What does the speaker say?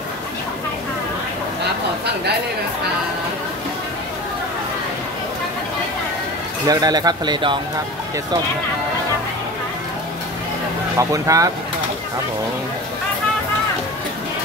ครับขอสั่งได้เลยนะคะ เลือกได้เลยครับทะเลดองครับเจ๊ส้มครับ ขอบคุณครับ ครับผม